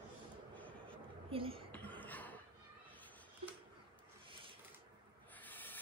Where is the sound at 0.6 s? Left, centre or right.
Centre.